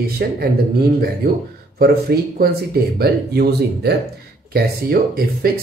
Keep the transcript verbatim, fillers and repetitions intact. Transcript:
And the mean value for a frequency table using the Casio F X.